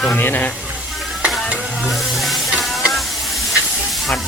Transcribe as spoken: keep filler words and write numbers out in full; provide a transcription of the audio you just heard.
ตรงนี้นะฮะ ผัด